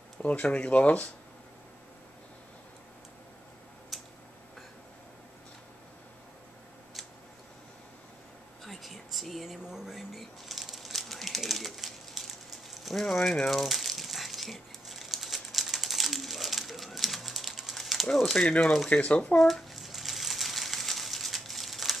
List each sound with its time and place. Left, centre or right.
0.2 s speech: left
3.9 s tick-tock: centre
8.6 s a sound: centre
18.2 s speech: centre
18.9 s speech: left
19.3 s a sound: centre